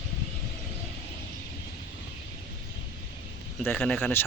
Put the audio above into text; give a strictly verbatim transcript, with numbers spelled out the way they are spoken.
দেখেন এখানে।